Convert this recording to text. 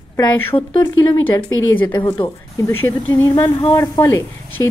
প্রায় 70 কিলোমিটার পেরিয়ে যেতে হতো, কিন্তু সেতুটি নির্মাণ হওয়ার ফলে সেই